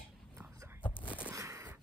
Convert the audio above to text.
Oh, sorry.